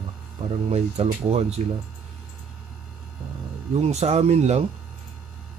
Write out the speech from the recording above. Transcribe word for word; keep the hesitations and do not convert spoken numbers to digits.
Parang may kalokohan sila. Uh, yung sa amin lang.